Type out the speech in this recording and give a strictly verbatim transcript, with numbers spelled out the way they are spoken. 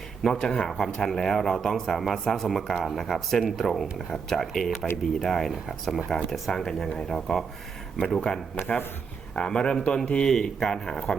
นอกจากหาความชันแล้วเราต้องสามารถสร้างสมการนะครับ เส้นตรงนะครับจาก A ไป B ได้นะครับ สมการจะสร้างกันยังไงเราก็มาดูกันนะครับ มาเริ่มต้นที่การหาความ